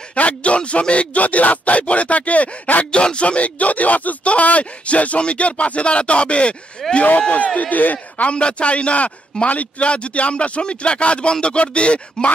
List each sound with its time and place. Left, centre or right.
0.1 s speech: left
6.8 s speech: centre
7.2 s speech: left
8.3 s speech: left